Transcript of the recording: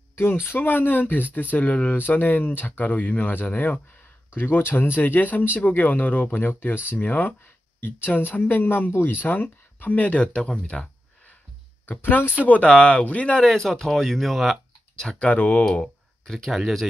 등 수많은 베스트셀러를 써낸 작가로 유명하잖아요. 그리고 전 세계 35개 언어로 번역되었으며 2300만 부 이상 판매되었다고 합니다. 그러니까 프랑스보다 우리나라에서 더 유명한 작가로 그렇게 알려져.